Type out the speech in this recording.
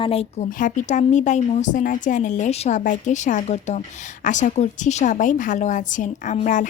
আলাইকুম, happy tummy by Mohsena চ্যানেলে সবাইকে স্বাগতম। আশা করছি সবাই ভালো আছেন। আমরা।